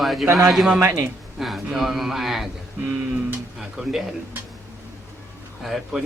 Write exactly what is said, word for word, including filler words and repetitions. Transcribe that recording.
Tanah Haji Mamat ni. Ha, Tanah Mamat tu. Hmm. Ha, kemudian uh, pun.